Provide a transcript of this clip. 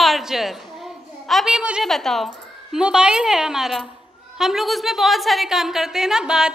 Charger. अभी मुझे बताओ, मोबाइल है हमारा, हम लोग उसमें बहुत सारे काम करते हैं ना, बात।